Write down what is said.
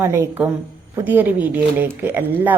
അലൈക്കും. പുതിയൊരു വീഡിയോയിലേക്ക്.